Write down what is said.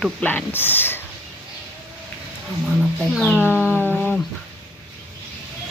Two plants.